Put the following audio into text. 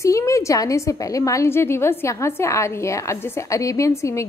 सी में जाने से पहले, मान लीजिए रिवर्स यहाँ से आ रही है, अब जैसे अरेबियन सी में।